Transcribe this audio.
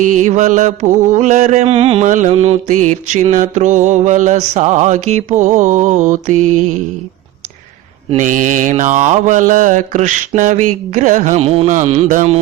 ఈవల పూల రెమ్మలను తీర్చిన త్రోవల సాగిపోతి. నేనావల కృష్ణ విగ్రహమునందము.